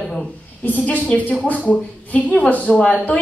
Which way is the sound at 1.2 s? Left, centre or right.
Left.